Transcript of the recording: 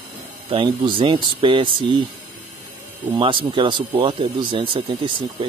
Tá em 200 PSI. O máximo que ela suporta é 275 PSI.